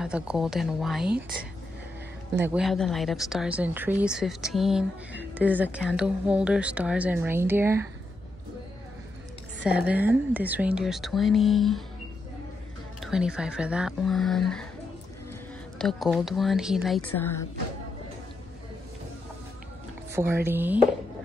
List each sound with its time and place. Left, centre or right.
0.0 s speech: centre
9.6 s speech: centre
13.0 s speech: centre
15.8 s speech: centre
20.1 s speech: centre